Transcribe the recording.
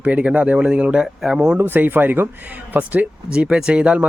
പേടിക്കേണ്ട. അതേപോലെ നിങ്ങളുടെ എമൗണ്ടും സേഫ് ആയിരിക്കും. ഫസ്റ്റ് GPay ചെയ്താൽ.